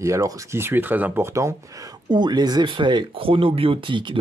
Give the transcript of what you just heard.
Et alors, ce qui suit est très important, où les effets chronobiotiques de